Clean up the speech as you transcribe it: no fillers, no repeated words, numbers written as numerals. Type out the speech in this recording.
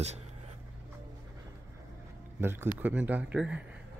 Medical equipment doctor.